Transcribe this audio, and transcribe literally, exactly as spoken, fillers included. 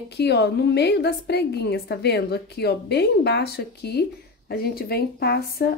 Aqui, ó, no meio das preguinhas, tá vendo? Aqui, ó, bem embaixo aqui, a gente vem e passa.